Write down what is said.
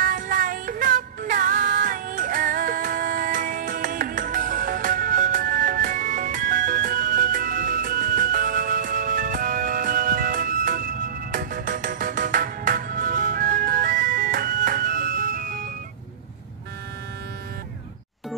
ลัยนกน้อยเอ๋ย